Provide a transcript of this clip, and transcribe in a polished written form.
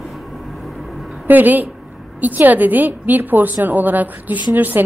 Böyle 2 adedi bir porsiyon olarak düşünürseniz.